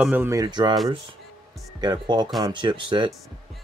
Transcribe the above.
Millimeter drivers. Got a Qualcomm chipset.